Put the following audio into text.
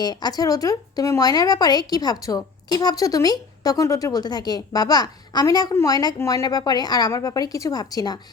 আচ্ছা রৌদ্র, তুমি ময়নার ব্যাপারে কি ভাবছো, কি ভাবছো তুমি? তখন রৌদ্র বলতে থাকে, বাবা আমি না এখন ময়নার ব্যাপারে আর আমার ব্যাপারে কিছু ভাবছি না।